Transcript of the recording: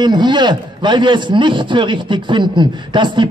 Hier, weil wir es nicht für richtig finden, dass die